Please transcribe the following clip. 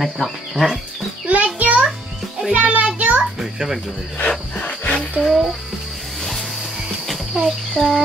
Maintenant, hein? McDo? Fais McDo? Oui, fais McDo. McDo.